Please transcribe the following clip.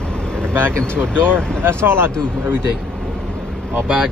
Get it back into a door, and that's all I do every day. I'll back.